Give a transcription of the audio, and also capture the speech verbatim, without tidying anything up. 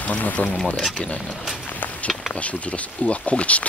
真ん中がまだ焼けないな。ちょっと場所ずらす。うわ、焦げちゃった。